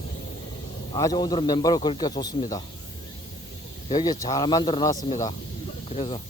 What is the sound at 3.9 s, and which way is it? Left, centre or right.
A man's voice, centre.